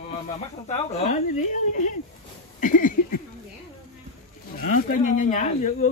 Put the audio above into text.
Mà mắc hơn táo được. Đó, nó rẻ. Đó, cái nhỏ nhỏ nhỏ.